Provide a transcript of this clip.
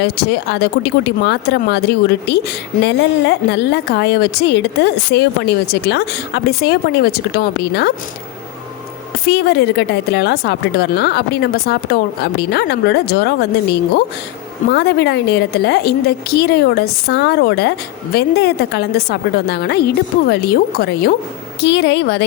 அரைச்சி அதை குட்டி குட்டி மாத்திரை மாதிரி உருட்டி நிழலில் நல்லா காய வச்சு எடுத்து சேவ் பண்ணி வச்சுக்கலாம். அப்படி சேவ் பண்ணி வச்சுக்கிட்டோம் அப்படின்னா ஃபீவர் இருக்க டயத்துலலாம் சாப்பிட்டுட்டு வரலாம். அப்படி நம்ம சாப்பிட்டோம் அப்படின்னா நம்மளோட ஜுரம் வந்து நீங்கும். மாதவிடாய் நேரத்தில் இந்த கீரையோட சாரோட வெந்தயத்தை கலந்து சாப்பிட்டுட்டு வந்தாங்கன்னா இடுப்பு வலியும் குறையும். கீரை.